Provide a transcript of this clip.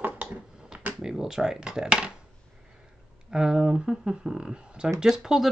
Maybe we'll try it instead. So I've just pulled it